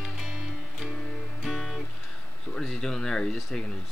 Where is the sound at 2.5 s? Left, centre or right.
Centre.